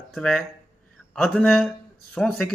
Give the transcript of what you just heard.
Ve adını son 8